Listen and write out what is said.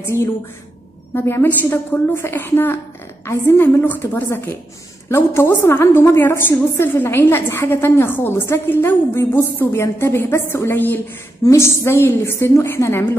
ما بيعملش ده كله، فإحنا عايزين نعمل له اختبار ذكاء. لو التواصل عنده ما بيعرفش يبص في العين، لا دي حاجة تانية خالص، لكن لو بيبص وبينتبه بس قليل مش زي اللي في سنة، إحنا نعمل له.